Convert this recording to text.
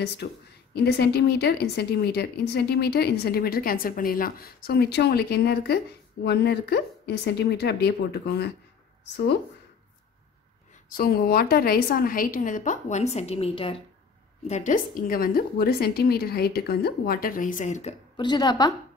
2. இந்த சென்டிமீட்டர், இந்த சென்டிமீட்டர், இந்த சென்டிமீட்டர், இந்த சென்டிமீட்டர் கேன்சல் பண்ணிடலாம். ஸோ மிச்சம் உங்களுக்கு என்ன இருக்குது? 1 இருக்குது. இந்த சென்டிமீட்டர் அப்படியே போட்டுக்கோங்க. ஸோ உங்கள் வாட்டர் ரைஸ் ஆன ஹைட் என்னதுப்பா? 1 centimetre. That is இங்கே வந்து 1 சென்டிமீட்டர் ஹைட்டுக்கு வந்து வாட்டர் ரைஸ் ஆயிருக்கு. புரிஞ்சுதாப்பா?